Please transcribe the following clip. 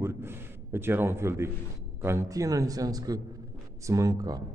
Aici era un fel de cantină, în sens că se mânca.